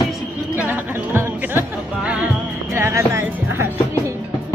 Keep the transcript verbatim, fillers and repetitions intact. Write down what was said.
Kinakanta ka. Kinakanta si Ashley.